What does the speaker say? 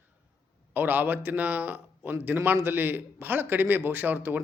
ಅವ್ರು ಆವತ್ತಿನ ಒಂದು ದಿನಮಾನದಲ್ಲಿ ಬಹಳ ಕಡಿಮೆ ಬಹುಶಃ ಅವ್ರು.